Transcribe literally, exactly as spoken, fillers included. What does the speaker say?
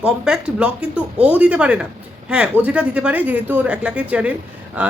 Compact blog কিন্তু ও দিতে পারে না। হ্যাঁ, ও যেটা দিতে পারে, যেহেতু ওর এক লাখের চ্যানেল।